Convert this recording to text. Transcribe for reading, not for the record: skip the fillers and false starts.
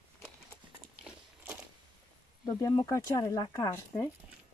Dobbiamo cacciare la carne.